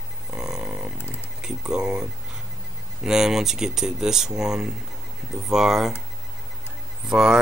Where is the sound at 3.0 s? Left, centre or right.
Centre.